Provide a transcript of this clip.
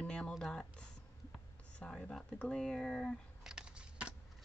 Enamel dots. Sorry about the glare.